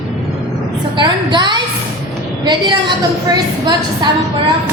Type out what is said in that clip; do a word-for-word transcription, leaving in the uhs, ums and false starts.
So karon guys, ready lang atong first batch sa among paraffle.